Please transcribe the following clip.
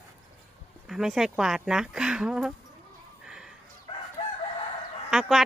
ไม่ใช่กวาดนะ กวาด